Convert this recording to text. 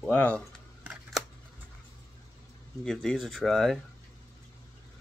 Wow. Give these a try.